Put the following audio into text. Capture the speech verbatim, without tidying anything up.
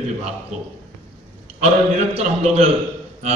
विभाग को। और निरंतर हम लोग।